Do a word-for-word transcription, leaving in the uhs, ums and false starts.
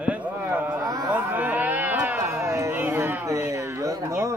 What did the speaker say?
Ay, este, yo no.